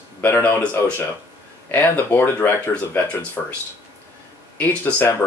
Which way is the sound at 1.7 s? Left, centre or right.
Left.